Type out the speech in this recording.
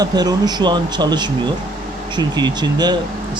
Peronu şu an çalışmıyor. Çünkü içinde